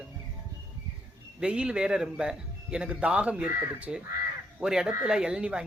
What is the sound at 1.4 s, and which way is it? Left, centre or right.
A man's voice, centre.